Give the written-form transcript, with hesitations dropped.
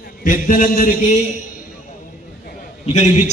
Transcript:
పెద్దలందరికీ ఇక్కడ.